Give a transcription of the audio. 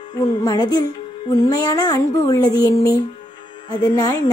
உன் மனதில் உண்மையான அன்பு உள்ளது என்மேல். அதனால்.